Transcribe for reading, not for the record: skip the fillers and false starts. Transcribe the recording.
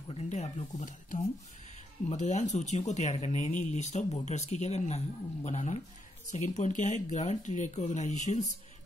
Important है, आप लोग को बता देता हूँ। मतदान सूचियों को तैयार करना, यानी list of voters की क्या करना है, बनाना। सेकंड पॉइंट क्या है, ग्रांट रिकॉग्नाइजेशंस।